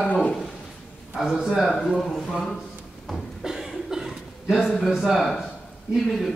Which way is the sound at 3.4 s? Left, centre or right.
Centre.